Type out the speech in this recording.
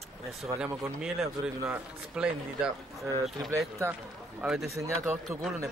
Adesso parliamo con Miele, autore di una splendida tripletta. Avete segnato 8 gol, ne